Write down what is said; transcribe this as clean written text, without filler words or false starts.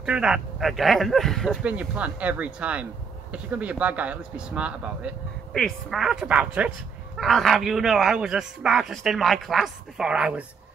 Do that again. It's been your plan every time. If you're going to be a bad guy, at least be smart about it. Be smart about it? I'll have you know I was the smartest in my class before I was.